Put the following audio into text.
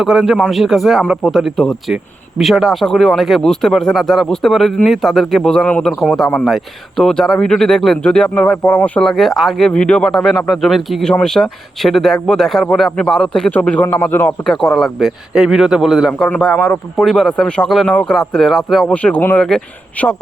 করেন যে মানুষের কাছে আমরা প্রতারিত হচ্ছি। বিষয়টা আশা করি অনেকে বুঝতে পারছেন, আর যারা বুঝতে পারেননি তাদেরকে বোঝানোর মতন ক্ষমতা আমার নাই। তো যারা ভিডিওটি দেখলেন, যদি আপনার ভাই পরামর্শ লাগে আগে ভিডিও পাঠাবেন, আপনার জমির কী কী সমস্যা সেটা দেখবো, দেখার পরে আপনি 12 থেকে 24 ঘন্টা আমার জন্য অপেক্ষা করা লাগবে, এই ভিডিওতে বলে দিলাম। কারণ ভাই আমারও পরিবার আছে, আমি সকালে না হোক রাত্রে, রাত্রে অবশ্যই ঘুমানোর আগে।